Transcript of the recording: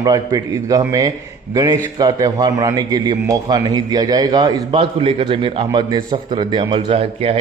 चामराजपेट ईदगाह में गणेश का त्यौहार मनाने के लिए मौका नहीं दिया जाएगा। इस बात को लेकर ज़मीर अहमद ने सख्त रद्द अमल जाहिर किया है।